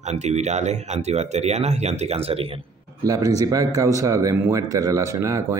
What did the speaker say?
antivirales, antibacterianas y anticancerígenas. La principal causa de muerte relacionada con